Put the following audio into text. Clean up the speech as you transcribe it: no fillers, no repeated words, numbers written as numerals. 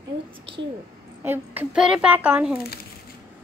It was cute. You could put it back on him.